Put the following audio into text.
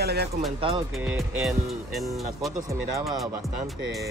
Ya le había comentado que en las fotos se miraba bastante